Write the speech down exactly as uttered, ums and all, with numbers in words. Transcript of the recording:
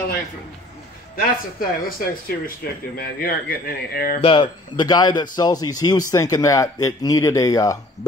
That's the thing. This thing's too restrictive, man. You aren't getting any air. The the guy that sells these, he was thinking that it needed a uh,